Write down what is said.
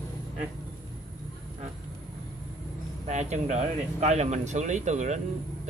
Ba chân rỡ đẹp. Coi là mình xử lý từ đến.